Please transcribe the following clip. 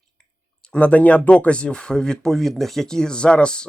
надання доказів відповідних, які зараз.